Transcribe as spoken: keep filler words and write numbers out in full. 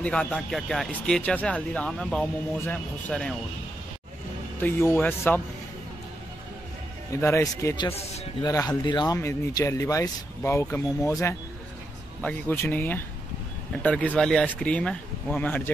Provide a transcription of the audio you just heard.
दिखाता क्या क्या है। स्केचर्स है, हल्दीराम है, बाओ मोमोज हैं, बहुत सारे हैं और। तो यो है सब। इधर है स्केचर्स, इधर है हल्दीराम, नीचे है लिवाइस, बाओ के मोमोज हैं, बाकी कुछ नहीं है। टर्किश वाली आइसक्रीम है, वो हमें हर जगह।